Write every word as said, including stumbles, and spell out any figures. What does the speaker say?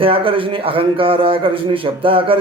ఆకర్షిణి అహంకారాకర్షిణి శబ్దాకర్షిణి.